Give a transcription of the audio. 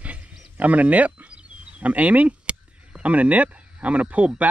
I'm gonna nip, I'm aiming, I'm gonna nip, I'm gonna pull back.